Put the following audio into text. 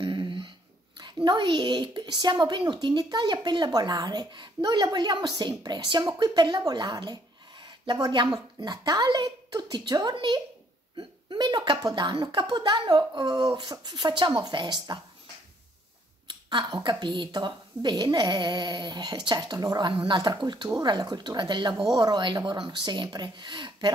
Noi siamo venuti in Italia per lavorare, noi lavoriamo sempre, siamo qui per lavorare. Lavoriamo Natale tutti i giorni, meno Capodanno. Capodanno facciamo festa. Ah, ho capito. Bene, certo, loro hanno un'altra cultura, la cultura del lavoro, e lavorano sempre. Però